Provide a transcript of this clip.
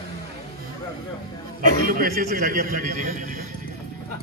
बाकी लोग ऐसे ऐसे जाके अपना दीजिएगा।